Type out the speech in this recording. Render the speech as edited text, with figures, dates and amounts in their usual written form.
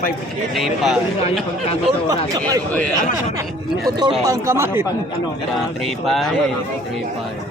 3-5. Putol pa ang kamay. 3-5. 3-5.